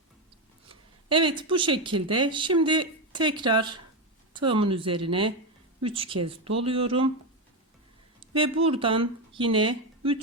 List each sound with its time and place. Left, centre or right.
0.7 s speech: centre
8.2 s a sound: centre
8.6 s speech: centre